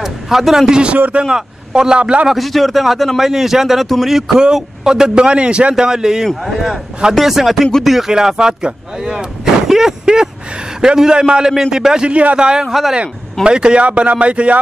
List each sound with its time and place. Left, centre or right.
0.0 s a sound: centre
1.2 s speech: centre
2.2 s a man's voice: centre
12.6 s a man's voice: centre
12.9 s speech: right